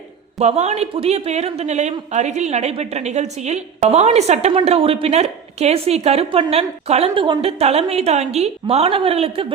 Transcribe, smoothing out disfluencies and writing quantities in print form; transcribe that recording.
பவானி புதிய பேருந்து நிலையம் அருகில் நடைபெற்ற நிகழ்ச்சியில் பவானி சட்டமன்ற உறுப்பினர் KC Karuppannan கலந்து கொண்டு தலைமை தாங்கி மாணவர்களுக்கு